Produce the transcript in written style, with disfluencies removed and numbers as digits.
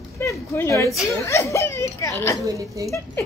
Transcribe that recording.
Babe, kunywa tu. I don't do anything.